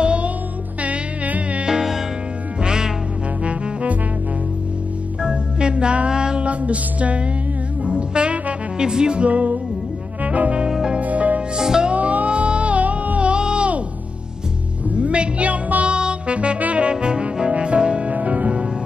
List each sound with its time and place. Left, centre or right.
0.0 s music: right
0.8 s music: right
1.7 s music: centre
5.2 s organ: right
6.4 s music: right
10.7 s music: centre
11.0 s music: right
11.5 s music: centre
11.9 s music: right
13.3 s music: right
14.9 s music: right
16.0 s music: right
16.9 s music: right
18.1 s music: right